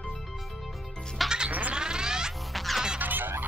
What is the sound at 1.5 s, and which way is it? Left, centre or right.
Cat, right.